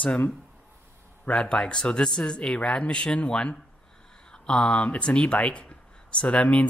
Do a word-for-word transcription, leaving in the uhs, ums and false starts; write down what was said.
Some rad bike. So this is a RadMission one. Um, it's an e-bike. So that means